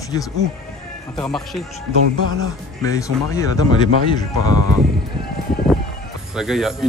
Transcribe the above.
Portugaise où? Intermarché. Dans le bar là. Mais ils sont mariés, la dame elle est mariée, je vais pas. La gars, il y a une.